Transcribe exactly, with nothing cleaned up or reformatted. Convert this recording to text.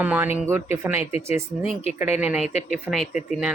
Morning tiffin అయితే చేసింది. ఇంక ఇక్కడే నేనైతే టిఫిన్ అయితే తిన్నాను.